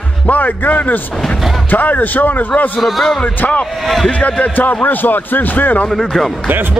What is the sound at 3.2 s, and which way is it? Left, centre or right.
Speech, left.